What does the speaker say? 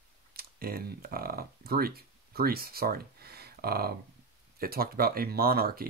In Greece, sorry. It talked about a monarchy.